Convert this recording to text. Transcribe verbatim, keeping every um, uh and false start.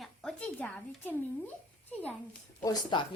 Оце я, це мені, це Янці. Ось так.